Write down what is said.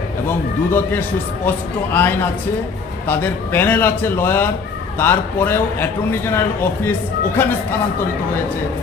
এবং দুদকের সুস্পষ্ট আইন আছে, তাদের প্যানেল আছে লয়ার, তারপরেও attorney general office ওখানে স্থানান্তরিত হয়েছে।